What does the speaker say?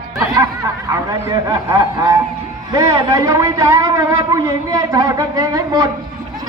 เอากันเยอะ นี่นายกวิจารณ์บอกว่าผู้หญิงเนี่ยถอดกางเกงให้หมด